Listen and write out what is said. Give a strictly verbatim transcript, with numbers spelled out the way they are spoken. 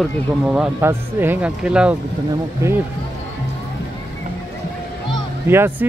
Porque como va, va, es en aquel lado que tenemos que ir. Y así.